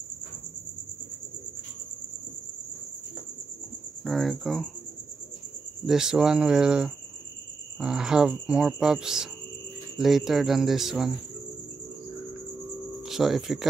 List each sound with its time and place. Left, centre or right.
4.0 s speech: centre
5.9 s speech: centre
13.0 s speech: centre